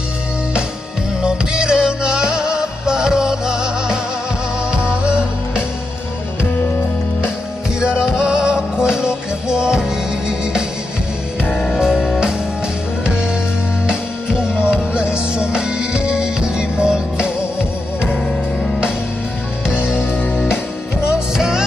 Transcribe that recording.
Non dire una parola, ti darò quello che vuoi. Tu non le somigli molto, tu non sai.